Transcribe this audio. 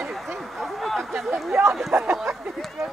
Ja.